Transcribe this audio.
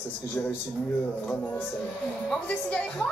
C'est ce que j'ai réussi le mieux, vraiment. Bon, vous essayez avec moi?